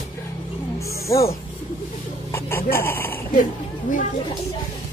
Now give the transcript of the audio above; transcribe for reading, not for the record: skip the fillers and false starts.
Yo. Aja.